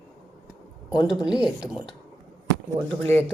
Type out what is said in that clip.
1.83. 1.8.